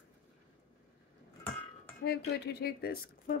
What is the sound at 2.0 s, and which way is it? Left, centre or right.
Speech, left.